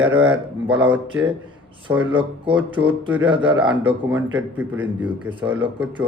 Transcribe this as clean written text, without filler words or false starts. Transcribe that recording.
বলা হচ্ছে 6,74,000 undocumented people in the UK, 6 লক্ষ।